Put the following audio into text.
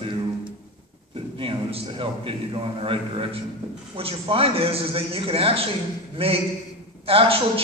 To just to help get you going in the right direction. What you find is that you can actually make actual